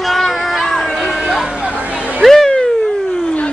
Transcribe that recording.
Woo!